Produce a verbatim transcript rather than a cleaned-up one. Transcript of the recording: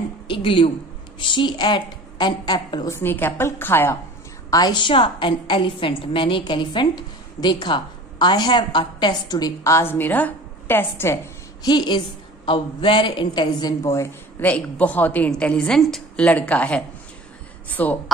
Igloo. She ate an apple, उसने एक Apple खाया। I saw an elephant, मैंने एक एलिफेंट देखा। I have a test today, आज मेरा टेस्ट है। He is a very intelligent boy, वह एक बहुत ही इंटेलिजेंट लड़का है। सो,